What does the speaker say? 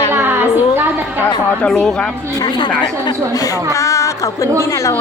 เวลา 19นาฬิกา ก็พอจะรู้ครับ เชิญชวนทุกท่าน ก็ขอบคุณพี่ณรงค์